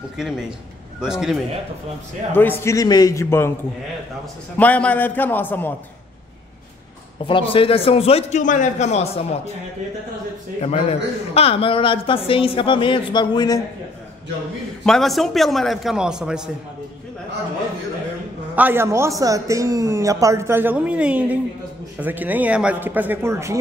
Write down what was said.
1,5 kg. 2,5 kg. É, tô falando pra você. 2,5 kg de banco. É, tava 60. Mas é mais leve que a nossa moto. Vou falar pra vocês, deve ser uns 8 kg mais leve que a nossa moto. Eu ia até trazer pra vocês. É mais leve. Ah, mas na verdade tá sem escapamentos, bagulho, né? De alumínio? Mas vai ser um pelo mais leve que a nossa, vai ser. Ah, de madeira mesmo. Ah, e a nossa tem a parte de trás de alumínio ainda, hein? Mas aqui nem é, mas aqui parece que é curtinha.